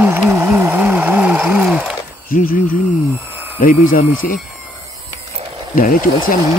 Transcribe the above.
Đây bây giờ mình sẽ để cho bạn xem.